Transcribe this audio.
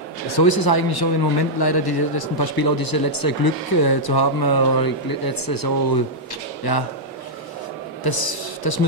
So ist es eigentlich schon im Moment leider, die letzten paar Spiele auch diese letzte Glück zu haben, letzte so, ja, das.